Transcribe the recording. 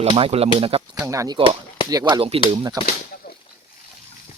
ละไม้คนละมือนะครับ ข้างหน้านี้ก็เรียกว่าหลวงพี่หลืมนะครับ